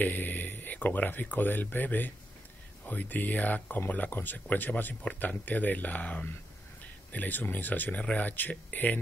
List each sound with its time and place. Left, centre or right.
0.0 s speech: left